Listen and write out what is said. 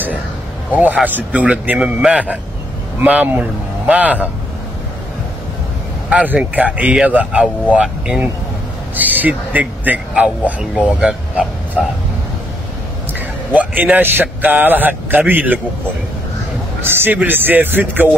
War waxaasu dowladnimo maaha, maamul maaha. Arrinka iyada ah waa in si degdeg ah wax looga qabtaa. Waa inaan shaqaalaha qabiil lagu qorin, civil service-ka.